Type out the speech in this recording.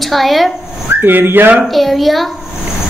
Entire area. Area.